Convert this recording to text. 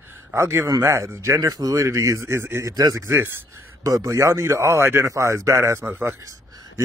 I'll give them that. The gender fluidity it does exist. But y'all need to all identify as badass motherfuckers.